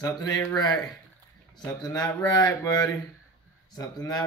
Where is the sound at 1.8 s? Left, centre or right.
Centre.